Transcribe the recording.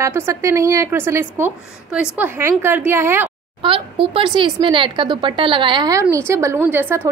तो सकते नहीं है क्रिसलिस को, तो इसको हैंग कर दिया है और ऊपर से इसमें नेट का दुपट्टा लगाया है और नीचे बलून जैसा